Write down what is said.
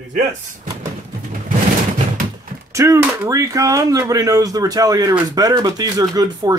Yes. 2 Recons. Everybody knows the Retaliator is better, but these are good for